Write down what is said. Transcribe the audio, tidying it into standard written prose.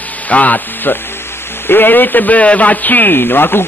Cazzo. E hai detto vaccino, ma cu